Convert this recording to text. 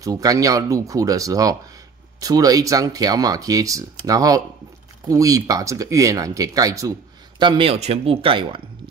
主杆要入库的时候，出了一张条码贴纸，然后故意把这个越南给盖住，但没有全部盖完。